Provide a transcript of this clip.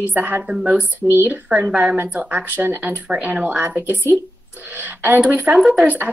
That had the most need for environmental action and for animal advocacy. And we found that there's